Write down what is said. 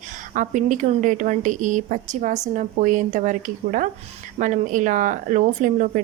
ఆ పిండికి ఉండేటువంటి ఈ పచ్చి వాసన పోయేంత వరకు కూడా మనం ఇలా లో ఫ్లేమ్లో.